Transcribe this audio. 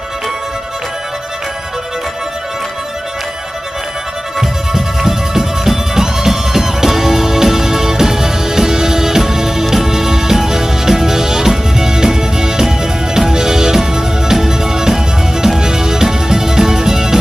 (no speech)